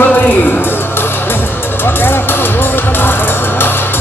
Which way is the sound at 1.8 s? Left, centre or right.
Left.